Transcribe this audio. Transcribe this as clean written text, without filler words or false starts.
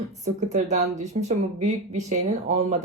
Scooter'dan düşmüş ama büyük bir şeyinin olmadığı.